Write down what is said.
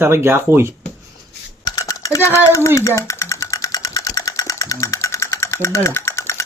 তারা গিয়া কই? এটা খাই হয়ে যায়। বেলা।